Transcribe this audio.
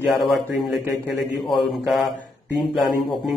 11वां team लेके खेलेगी और उनका team planning opening.